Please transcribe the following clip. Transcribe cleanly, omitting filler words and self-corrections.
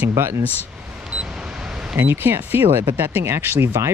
Buttons, and you can't feel it, but that thing actually vibrates.